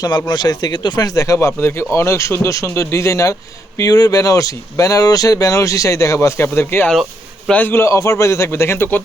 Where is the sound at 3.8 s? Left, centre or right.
Left.